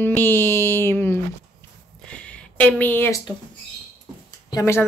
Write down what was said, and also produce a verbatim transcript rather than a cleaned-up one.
Mi... En mi esto. Ya me